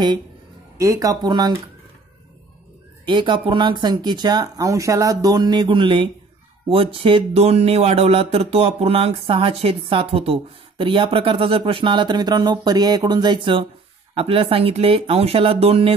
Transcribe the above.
एक अपूर्णांक संख्येच्या अंशाला 2 ने गुणले व छेद 2 ने वाढवला तर तो अपूर्णांक 6/7 होतो. तर या प्रकारचा जर प्रश्न आला तर मित्रांनो पर्यायाकडून जायचं. आपल्याला सांगितले अंशाला 2 ने.